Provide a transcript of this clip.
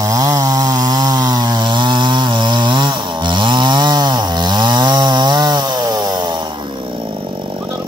(no speech)